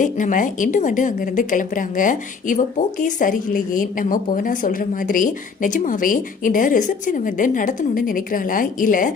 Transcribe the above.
நம்ம இந்து வந்து அங்கிருந்து கிளம்புறாங்க. இவ போக்கே சரியில்லையே, நம்ம புவனா சொல்ற மாதிரி நிஜமாவே இந்த ரிசப்ஷனை வந்து நடத்தணும்னு நினைக்கிறாளா, இல்ல